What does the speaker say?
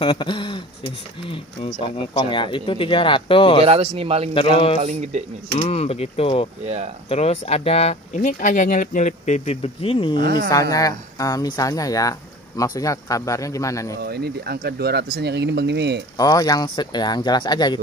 Engkong-engkong ya. Itu 300. 300 ini paling, terus, yang paling gede nih. Begitu. Ya. Terus ada ini kayak nyelip-nyelip baby begini, misalnya ya. Maksudnya kabarnya gimana nih? Oh, ini di angka 200-an yang gini Bang Dimi. Oh, yang jelas aja gitu.